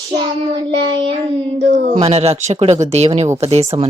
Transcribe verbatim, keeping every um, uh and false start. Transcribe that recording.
విషయములయందు మన రక్షకుడగు దేవుని ఉపదేశమును.